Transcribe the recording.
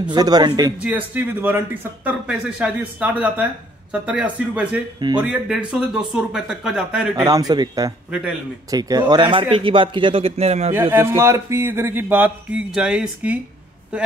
With warranty, GST with warranty. 70 रुपए से शायद ये स्टार्ट हो जाता है, 70 या 80 रुपए से, और ये 150 से 200 रुपए तक का जाता है रिटेल, आराम से बिकता है रिटेल में। ठीक है। और एमआरपी की बात की जाए तो कितने एमआरपी अगर की बात की जाए इसकी तो?